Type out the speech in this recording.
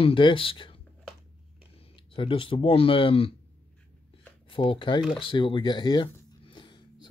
One disc. So just the one 4K. Let's see what we get here.